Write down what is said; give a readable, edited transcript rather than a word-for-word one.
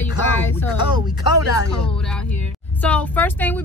You guys, we cold out here. Cold out here. So first thing we